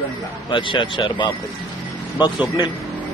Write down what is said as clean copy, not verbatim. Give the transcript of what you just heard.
अच्छा, अरे बापरे. बघ स्वप्नील.